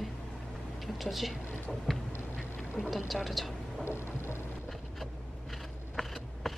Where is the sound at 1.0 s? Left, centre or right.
Centre.